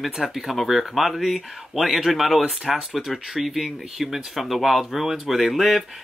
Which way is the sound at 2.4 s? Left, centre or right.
Centre.